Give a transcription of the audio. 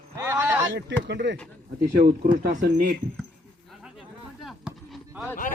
अतिशय उत्कृष्ट असं नेट.